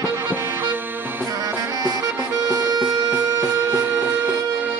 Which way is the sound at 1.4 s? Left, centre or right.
Right.